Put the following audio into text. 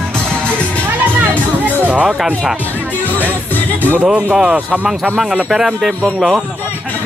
Kancha. Mudhong go sammang sammang alla peram dembong lo.